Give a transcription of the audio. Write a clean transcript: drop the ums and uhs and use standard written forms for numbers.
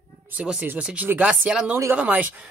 Se você desligasse, ela não ligava mais.